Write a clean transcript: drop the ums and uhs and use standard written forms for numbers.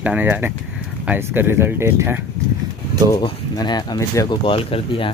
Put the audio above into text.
लाने जा रहे हैं। आज इसका रिज़ल्ट डेट है, तो मैंने अमित भैया को कॉल कर दिया।